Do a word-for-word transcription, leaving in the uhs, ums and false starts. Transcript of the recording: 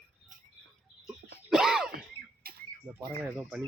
இந்த பறவை ஏதோ பண்ணி.